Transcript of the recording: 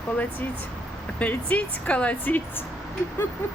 Колотить. Идтить, колотить.